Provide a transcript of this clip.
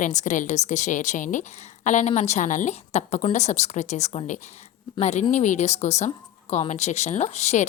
ఫ్రెండ్స్కి, రిలేటివ్స్కి షేర్ చేయండి. అలానే మన ఛానల్ని తప్పకుండా సబ్స్క్రైబ్ చేసుకోండి. మరిన్ని వీడియోస్ కోసం కామెంట్ సెక్షన్లో షేర్.